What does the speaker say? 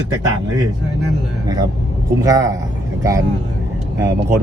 แตกต่างเลยพี่ ใช่แน่นเลย นะครับ คุ้มค่ากับการ บางคน